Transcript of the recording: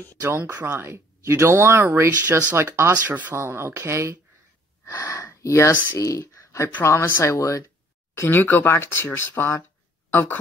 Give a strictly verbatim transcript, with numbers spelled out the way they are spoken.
Don't cry. You don't want to rage just like Oscar Phone, okay? Yes, E. I promise I would. Can you go back to your spot? Of course.